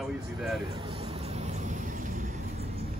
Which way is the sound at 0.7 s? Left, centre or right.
Right.